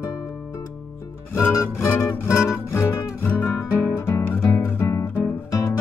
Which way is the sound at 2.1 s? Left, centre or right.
Left.